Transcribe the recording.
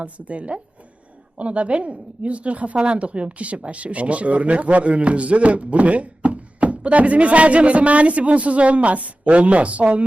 Derler. Onu da ben 140'a falan dokuyorum kişi başı. Üç kişi Ama örnek dokuyor. var önünüzde de bu ne? Bu da bizim hisarcımızın manisi, bunsuz olmaz. Olmaz. Olmaz.